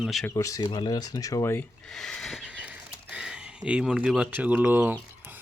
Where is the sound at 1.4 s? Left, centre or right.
Left.